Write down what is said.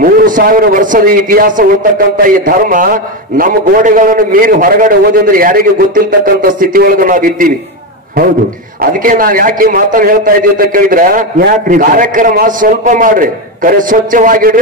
3000 ವರ್ಷದ ಇತಿಹಾಸ ಉಳ್ತಕ್ಕಂತ ಈ ಧರ್ಮ ನಮ್ಮ ಗೋಡೆಗಳನ್ನು ಮೀರಿ ಹೊರಗಡೆ ಹೋದಂದ್ರೆ ಯಾರಿಗೆ ಗೊತ್ತಿರ್ತಕ್ಕಂಥ ಸ್ಥಿತಿ ಒಳಗೆ ನಾವಿದ್ದೀವಿ. ಹೌದು. ಅದಕ್ಕೆ ನಾವ್ ಯಾಕೆ ಮಾತನ್ನು ಹೇಳ್ತಾ ಇದೀವಿ ಅಂತ ಕೇಳಿದ್ರ, ಕಾರ್ಯಕ್ರಮ ಸ್ವಲ್ಪ ಮಾಡ್ರಿ, ಕರೆ ಸ್ವಚ್ಛವಾಗಿಡ್ರಿ.